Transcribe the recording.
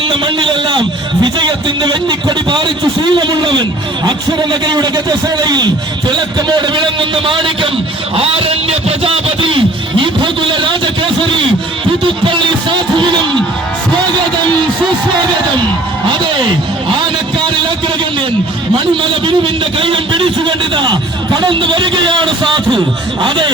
മണ്ണിലെല്ലാം വിജയത്തിന്റെ വെന്നിക്കൊടി പാറിച്ചു ശീലമുള്ളവൻ. അക്ഷരനഗരിയുടെ ഗജശാലയിൽ തിളക്കമോടെ വിളങ്ങുന്ന മാണിക്യം, ആരണ്യ പ്രജാപതി, ഇഭകുല രാജകേസരി പുതുപ്പള്ളി സാധുവിനും സ്വാഗതം, സുസ്വാഗതം. അതെ, ആനക്കാരിൽ അഗ്രഗണ്യൻ മണിമല ബിനുവിന്റെ കയ്യും പിടിച്ചുകൊണ്ടിതാ കടന്നു വരികയാണ് സാധു. അതെ.